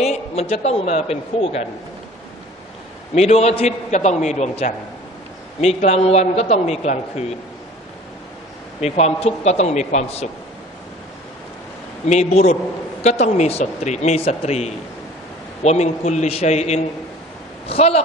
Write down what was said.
มันจะต้องมาเป็นคู่กัน มีดวงอาทิตย์ก็ต้องมีดวงจันทร์ มีกลางวันก็ต้องมีกลางคืน มีความทุกข์ก็ต้องมีความสุข มีบุรุษก็ต้องมีสตรี วะมินคุลลิชัยอิน คอล